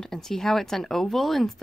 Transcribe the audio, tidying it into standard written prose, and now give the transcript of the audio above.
And see how it's an oval instead